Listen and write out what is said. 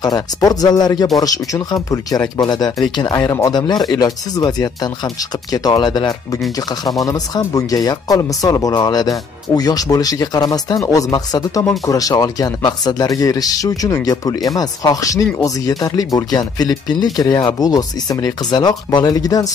Sport zallariga borish uchun ham pul kerak bo'ladi, lekin ayrim odamlar ilojsiz vaziyatdan ham chiqib keta oladilar. Bugungi qahramonimiz ham bunga yaqqol misol bo'la oladi. U yosh bo'lishiga qaramasdan o'z maqsadi tomon kurasha olgan. Maqsadlariga erishishi uchun unga pul emas, xohishning o'zi yetarli bo'lgan. Filippinlik Rea Bulos ismli qizaloq bolaligidan.